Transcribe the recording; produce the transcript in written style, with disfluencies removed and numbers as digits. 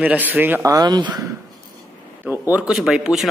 मेरा swing arm. तो और कुछ भाई पूछना।